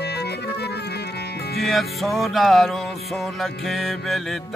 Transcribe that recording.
جيئن سونارو سون کي ٻيلي.